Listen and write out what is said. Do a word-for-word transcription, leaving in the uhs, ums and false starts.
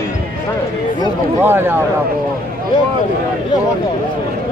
Valja ga bo.